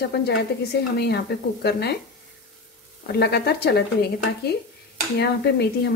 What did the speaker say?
अपन जाए तक इसे हमें यहाँ पे कुक करना है और लगातार चलाते रहेंगे ताकि यहाँ पे मेथी।